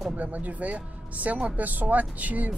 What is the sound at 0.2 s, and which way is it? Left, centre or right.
Speech, right.